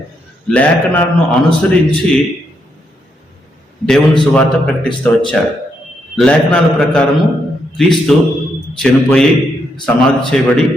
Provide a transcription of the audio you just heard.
లేఖనాలను అనుసరించి దేవుని సువార్త ప్రకటిస్తూ వచ్చాడు. లేఖనాల ప్రకారము క్రీస్తు చనిపోయి సమాధి చేయబడి.